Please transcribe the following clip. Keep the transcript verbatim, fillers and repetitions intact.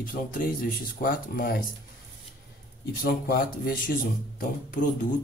Y três vezes x quatro mais y quatro vezes x um. Então, produto.